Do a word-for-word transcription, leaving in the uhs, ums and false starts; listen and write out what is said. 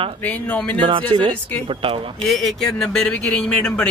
Range nominal से है sir Banarasi base इसके। दुपट्टा होगा। ये एक या नब्बे रुपए की रेंज में आइटम पड़ेगी।